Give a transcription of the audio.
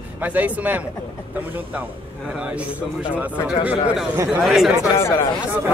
Mas é isso mesmo. Tamo juntão. É nóis. Tamo juntão. Forte abraço. Aí, forte abraço.